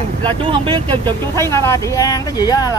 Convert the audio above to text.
Là chú không biết, chừng chú thấy ngã ba Trị An cái gì á.